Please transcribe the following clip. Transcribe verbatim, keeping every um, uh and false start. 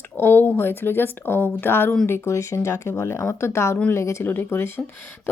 ও হয়েছিল, জাস্ট ও দারুণ ডেকোরেশন যাকে বলে। আমার তো দারুণ লেগেছিলো ডেকোরেশন। তো।